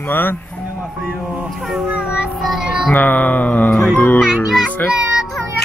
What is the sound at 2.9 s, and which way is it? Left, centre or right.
Mantra, left.